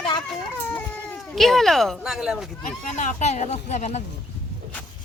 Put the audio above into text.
কি হলো? না গেলে আমার কি?